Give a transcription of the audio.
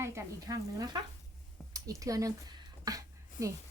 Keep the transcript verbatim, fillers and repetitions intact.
กันอีกครั้งหนึ่งนะคะ อีกเทื่อนึง อ่ะ นี่